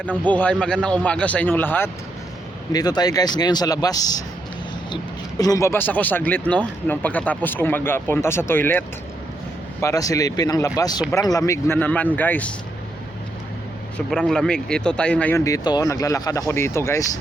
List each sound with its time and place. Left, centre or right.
0.3 s speech: centre
5.4 s speech: centre
9.8 s speech: centre
14.1 s speech: centre